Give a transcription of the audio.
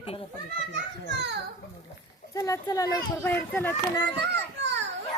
चला चला लवकर बाहेर चला चला.